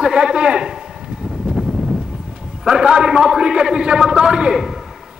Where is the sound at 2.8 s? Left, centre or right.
Right.